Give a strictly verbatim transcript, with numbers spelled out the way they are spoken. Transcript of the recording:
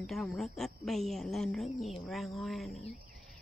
Trồng rất ít, bây giờ lên rất nhiều ra hoa nữa.